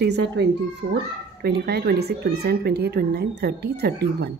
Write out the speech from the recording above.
3 are 24, 25, 26, 27, 28, 29, 30, 31.